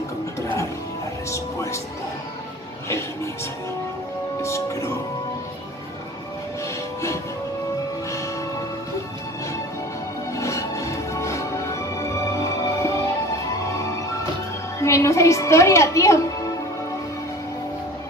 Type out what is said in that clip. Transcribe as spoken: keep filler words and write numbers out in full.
Encontrar la respuesta, Ebenezer Scrooge. Menuda historia, tío.